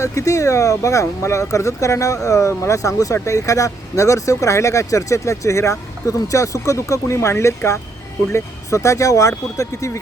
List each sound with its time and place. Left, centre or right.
0.0 s speech: left